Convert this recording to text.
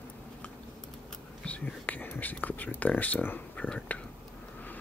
See, okay, there's the Eclipse right there, so perfect.